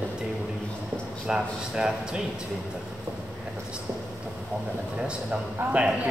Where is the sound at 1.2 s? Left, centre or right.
Centre.